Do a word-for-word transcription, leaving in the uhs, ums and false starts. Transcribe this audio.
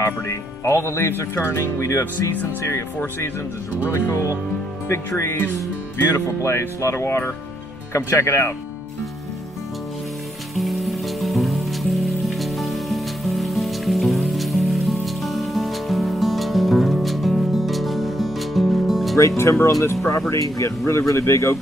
Property. All the leaves are turning. We do have seasons here. You have four seasons. It's really cool. Big trees, beautiful place, a lot of water. Come check it out. Great timber on this property. We got really, really big oak